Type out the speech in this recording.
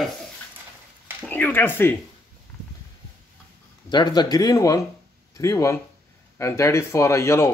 You can see that's the green one, 3-1, and that is for a yellow.